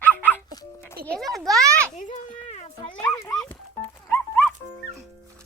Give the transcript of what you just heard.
예성아, 놔! 예성아, 발레.